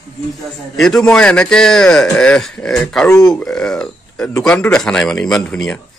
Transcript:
এইটো মই এনেকে কাৰো দোকানতো দেখা নাই, মানে ইমান ধুনীয়া।